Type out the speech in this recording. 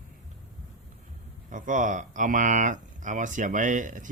แล้วก็เอามาเสียบไว้ที่